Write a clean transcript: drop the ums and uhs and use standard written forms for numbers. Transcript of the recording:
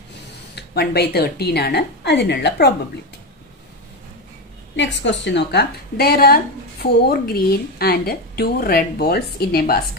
1/13 ആണ് അതിനുള്ള probability. Next question നോക്കാം. There are 4 green and 2 red balls in a basket.